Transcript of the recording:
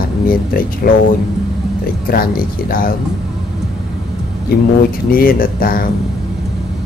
មានត្រីឆ្លូញ ត្រីក្រាញ់អីជាដើម ជាមួយគ្នានៅតាម។